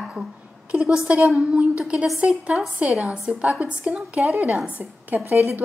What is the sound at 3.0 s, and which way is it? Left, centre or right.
Speech, centre.